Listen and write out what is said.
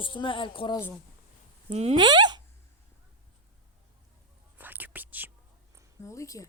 Üstüme El Corazon. Ne? Fuck you bitch. Ne oldu ki?